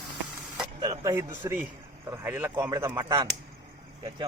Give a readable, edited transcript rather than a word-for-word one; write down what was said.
तर आता ही दुसरी, तर राहिलेला कोंबड्याचा मटण त्याच्या.